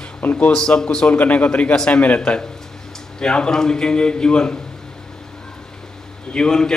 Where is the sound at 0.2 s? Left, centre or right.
Left.